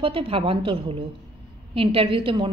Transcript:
পথে ভাবান্তর হলো। ইন্টারভিউতে মন।